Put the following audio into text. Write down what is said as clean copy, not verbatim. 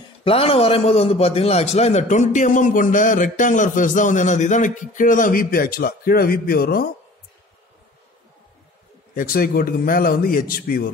பிளானை வரையும் போது வந்து பார்த்தீங்கன்னா ஆக்சுவலாக இந்த 20 mm கொண்ட ரெக்டாங்குலர் ஃபேஸ் தான் வந்து என்னது, இதான் கீழே தான் விபி. ஆக்சுவலாக கீழே விபி வரும், XY கோட்டுக்கு மேலே வந்து HP வரும்.